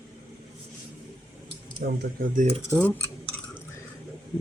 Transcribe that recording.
Там така дирка.